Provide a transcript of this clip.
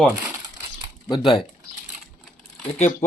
બધાય એક એક.